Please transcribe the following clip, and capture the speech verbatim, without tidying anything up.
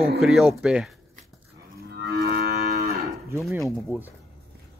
Com cria ao pé. De uma em uma, Bosco.